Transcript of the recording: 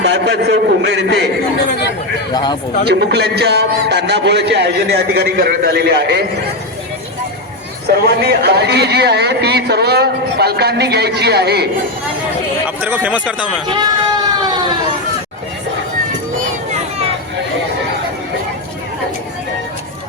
Bypass चौक, उमरेड येथे चिमुकल्यांच्या तान्हापोळ्याचे आयोजन या ठिकाणी करण्यात आलेले आहे. सर्वांनी काळजी जी आहे ती सर्व पालकांनी घ्यायची आहे. अब तेरे को फेमस करता हूँ मैं.